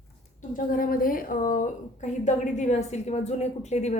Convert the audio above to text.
तुमच्या घरामध्ये काही दगडी दिवे असतील किंवा जुने कुठले दिवे.